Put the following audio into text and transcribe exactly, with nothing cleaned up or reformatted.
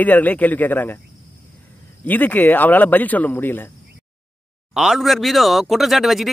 செய்தியாளர்களே கேள்வி கேட்கறாங்க. இதுக்கு அவரால் பதில் சொல்ல முடியல. ஆளுநர் மீதும் குற்றச்சாட்டு வச்சுக்கிட்டே.